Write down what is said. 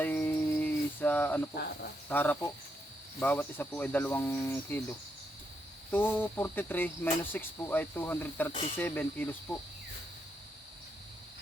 Ay sa ano po, tara po. Bawat isa po ay 2 kilo. 243 minus 6 po ay 237 kilos po.